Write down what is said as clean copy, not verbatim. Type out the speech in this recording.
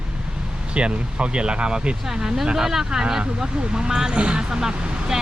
เขาเขียนราคามาผิด ใช่ค่ะเนื่องด้วยราคาเนี่ยถือว่าถูกมากๆเลยนะคะสำหรับแจ